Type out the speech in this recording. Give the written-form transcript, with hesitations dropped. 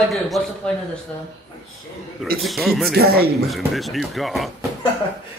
I do? What's the point of this though? It's a There are so kid's many game. buttons in this new car.